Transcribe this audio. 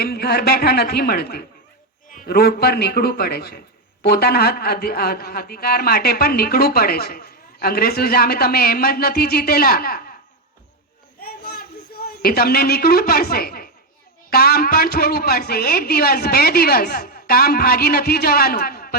એમ ઘર બેઠા નથી મળતી. રોડ પર નીકળવું પડે છે, પોતાના અધિકાર માટે પણ નીકળવું પડે છે. અંગ્રેજો સામે તમે એમ જ નથી જીતેલા, એ તમને નીકળવું પડશે, કામ પણ છોડવું પડશે. એક દિવસ, 2 દિવસ કામ ભાગી નથી જવાનું.